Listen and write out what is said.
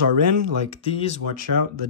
Are in like these. Watch out, the